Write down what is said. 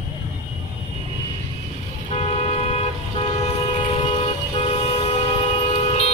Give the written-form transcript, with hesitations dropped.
(no speech)